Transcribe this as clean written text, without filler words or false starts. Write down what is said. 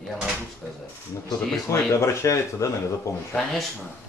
Я могу сказать. Ну, кто-то приходит и обращается, да, наверное, за помощью? Конечно.